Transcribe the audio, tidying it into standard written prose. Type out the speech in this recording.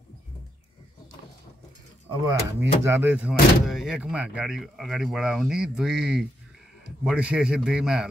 अब हामी जाँदैछौँ आज एकमा गाडी अगाडि बढाउने, दुई बढिसकेपछि दुईमा।